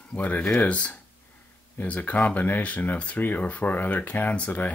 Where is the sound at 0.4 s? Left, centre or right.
Centre.